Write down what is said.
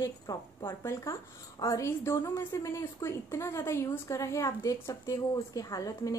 एक पर्पल का। और इस दोनों में से मैंने इसको इतना ज़्यादा यूज़ करा है, आप देख सकते हो उसकी हालत मैंने।